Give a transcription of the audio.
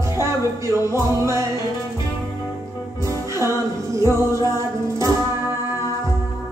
Care if you don't want me. I'm yours right now.